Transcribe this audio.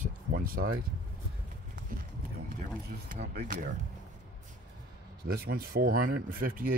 One side. The only difference is how big they are. So this one's 458.